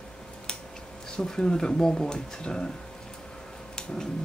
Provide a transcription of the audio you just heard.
Still feeling a bit wobbly today.